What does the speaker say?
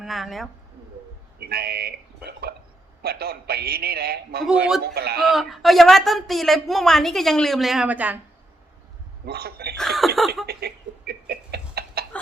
นานแล้ว ใน เมื่อต้นปีนี่แหละเมื่อ โอ้โห เดือนมกรา เออเอออย่าว่าต้นปีเลยเมื่อวานนี้ก็ยังลืมเลยค่ะอาจารย์